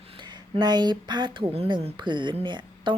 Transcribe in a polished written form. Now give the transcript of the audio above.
ในผ้าถุงหนึ่งผืนเนี่ยต้อง